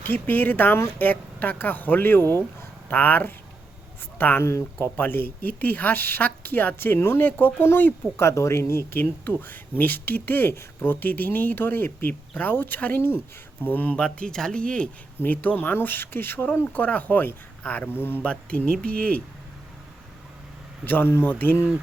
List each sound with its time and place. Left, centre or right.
0.0 s speech: left
8.2 s speech: left
13.9 s speech: centre
15.2 s speech: left
18.2 s speech: left
20.8 s speech: left